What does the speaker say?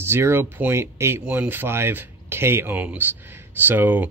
0.815 K ohms. So